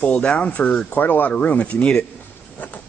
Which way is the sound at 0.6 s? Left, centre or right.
Left.